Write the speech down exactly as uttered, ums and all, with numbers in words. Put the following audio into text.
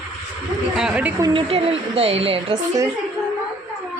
എടി, കുഞ്ഞുട്ടിയെല്ലാം ഇതായില്ലേ ഡ്രസ്സ്?